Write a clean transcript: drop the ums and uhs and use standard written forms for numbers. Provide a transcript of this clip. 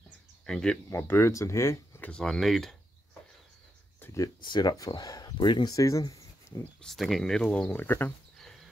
And get my birds in here because I need to get set up for breeding season. Stinging nettle on the ground.